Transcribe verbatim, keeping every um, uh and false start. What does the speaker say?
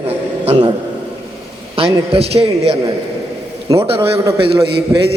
అన్నాడు. ఆయన టెస్ట్ చేయండి అన్నాడు. నూట ఇరవై ఒకటో పేజీలో ఈ పేజీ.